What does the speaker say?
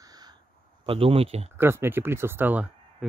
Подумайте. Как раз у меня теплица встала.